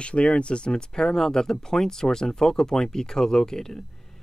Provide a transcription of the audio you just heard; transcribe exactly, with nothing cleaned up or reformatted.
Schlieren system, it's paramount that the point source and focal point be co-located.